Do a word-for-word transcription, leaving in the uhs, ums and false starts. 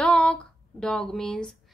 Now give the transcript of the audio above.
Dog. Dog means.